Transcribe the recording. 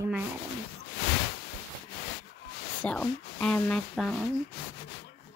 My items. So, I have my phone.